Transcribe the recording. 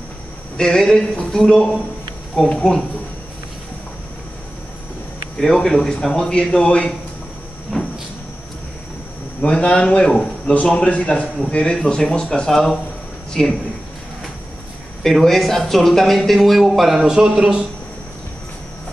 De ver el futuro conjunto. Creo que lo que estamos viendo hoy no es nada nuevo. Los hombres y las mujeres nos hemos casado siempre. Pero es absolutamente nuevo para nosotros.